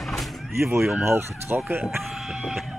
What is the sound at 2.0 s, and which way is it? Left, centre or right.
Chicken, centre.